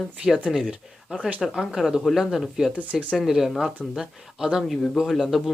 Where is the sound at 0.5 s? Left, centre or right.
Centre.